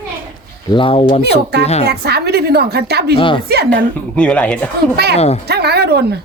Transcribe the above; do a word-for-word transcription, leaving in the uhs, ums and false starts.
ลาววัน มีโอกาส ศุกร์ที่ห้า แตกสามอยู่ดิพี่น้องคันจับดีๆเสี้ยนนั่น นี่เวลาเห็น แปด อ่า ทั้งหลังก็โดน